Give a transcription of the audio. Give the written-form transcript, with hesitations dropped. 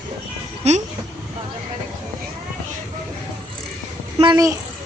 হুম, মানে।